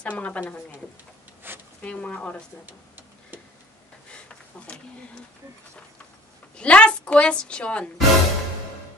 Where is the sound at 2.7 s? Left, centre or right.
Right.